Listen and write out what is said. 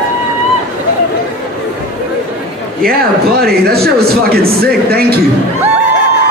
Yeah, buddy, that shit was fucking sick. Thank you.